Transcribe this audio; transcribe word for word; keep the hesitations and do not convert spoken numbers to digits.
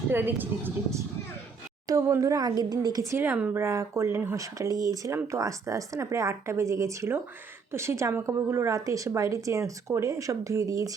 দিচ্ছি দিচ্ছি দিচ্ছি। তো বন্ধুরা, আগের দিন দেখেছিলে আমরা কল্যাণ হসপিটালে গিয়েছিলাম। তো আস্তে আস্তে না প্রায় আটটা বেজে গেছিলো। তো সেই জামা কাপড়গুলো রাতে এসে বাইরে চেঞ্জ করে সব ধুয়ে দিয়েছি।